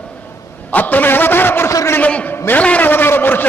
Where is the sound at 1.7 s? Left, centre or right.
Left.